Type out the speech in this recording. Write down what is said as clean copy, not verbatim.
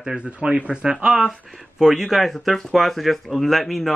There's the 20% off for you guys, the Thrift Squad, so just let me know.